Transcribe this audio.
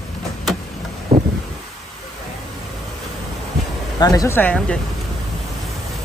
À, này xuất xe anh chị.